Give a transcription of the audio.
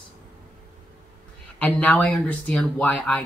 And now I understand why I